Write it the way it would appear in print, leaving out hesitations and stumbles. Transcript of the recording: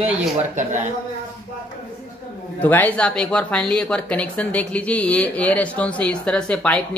ये वर्क कर रहा है। तो गाइज आप एक बार फाइनली एक बार कनेक्शन देख लीजिए। ये एयर स्टोन से इस तरह से पाइप।